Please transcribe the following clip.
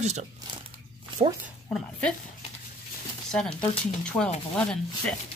Just a fourth? What am I, fifth? 7, 13, 12, 11, fifth.